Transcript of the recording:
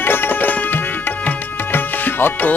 শত।